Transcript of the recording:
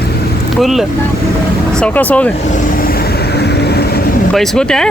Full ಸಾವ್ಕಾಸ್ ಹೋಗಿ ಬೈಸ್ಕೋತ್ಯಾ.